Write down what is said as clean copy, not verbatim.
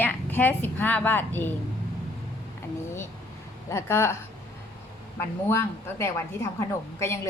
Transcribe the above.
เนี่ยแค่15 บาทเอง อันนี้ แล้วก็ มันม่วงตั้งแต่วันที่ทำขนมก็ยังเหลือ